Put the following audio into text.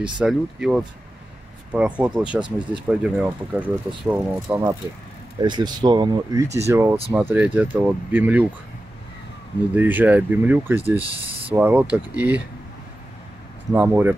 Салют. И вот в проход, вот сейчас мы здесь пойдем, я вам покажу эту сторону вот Анапы. А если в сторону Витязева вот смотреть, это вот Бимлюк. Не доезжая Бимлюка, здесь свороток и на море.